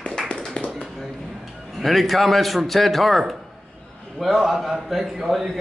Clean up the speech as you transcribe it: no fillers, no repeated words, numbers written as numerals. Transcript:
Thank you, thank you. Any comments from Ted Harp? Well, I thank you, all you.